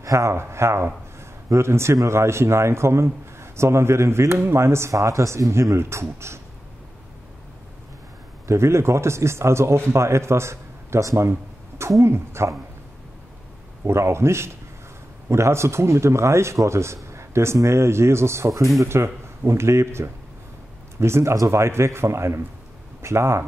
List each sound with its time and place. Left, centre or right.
0.0 s a man's voice: right
8.5 s a man's voice: right
13.8 s a man's voice: right